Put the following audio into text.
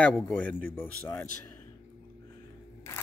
I will go ahead and do both sides.